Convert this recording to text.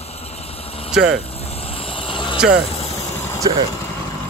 Tsɛ, tsɛ, tsɛ.